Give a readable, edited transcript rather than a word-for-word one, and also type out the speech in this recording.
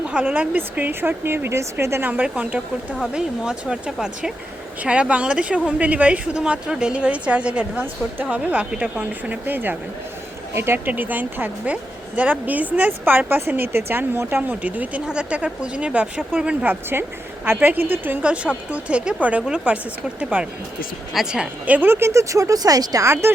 ভালো লাগবে স্ক্রিনশট নিয়ে ভিডিও স্ক্রিনে নাম্বারে কন্ট্যাক্ট করতে হবে। ইমো হোয়াটসঅ্যাপ আছে। সারা বাংলাদেশে হোম ডেলিভারি, শুধুমাত্র ডেলিভারি চার্জ আগে অ্যাডভান্স করতে হবে, বাকিটা কন্ডিশনে পেয়ে যাবেন। এটা একটা ডিজাইন থাকবে। যারা বিজনেস পারপাসে নিতে চান, মোটামুটি 2-3 হাজার টাকার পুঁজি নিয়ে ব্যবসা করবেন ভাবছেন, আপনারা কিন্তু টুইঙ্কল শপ 2 থেকে প্রোডাক্টগুলো পারচেস করতে পারবেন। আচ্ছা, এগুলো কিন্তু ছোট সাইজটা 8-10।